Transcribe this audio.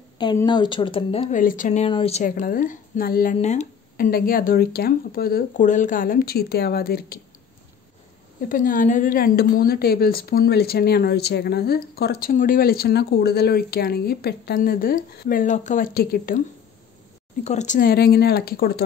എണ്ണ ഒഴിച്ചു കൊടുത്തിട്ടുണ്ട്. വെളിച്ചെണ്ണയാണ് ഒഴിച്ചേക്കണത്. നല്ലെണ്ണ ഉണ്ടെങ്കിൽ അതൊഴിക്കാം, അപ്പോൾ ഇത് കൂടുതൽ കാലം ചീത്തയാവാതിരിക്കും. ഇപ്പം ഞാനൊരു 2-3 ടേബിൾ സ്പൂൺ വെളിച്ചെണ്ണയാണ് ഒഴിച്ചേക്കണത്. കുറച്ചും കൂടി വെളിച്ചെണ്ണ കൂടുതൽ ഒഴിക്കുകയാണെങ്കിൽ പെട്ടെന്നിത് വെള്ളമൊക്കെ വറ്റിക്കിട്ടും. കുറച്ച് നേരം ഇങ്ങനെ ഇളക്കി കൊടുത്തു.